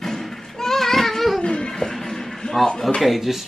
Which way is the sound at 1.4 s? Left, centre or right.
Left.